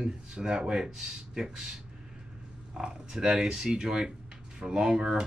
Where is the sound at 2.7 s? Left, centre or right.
Centre.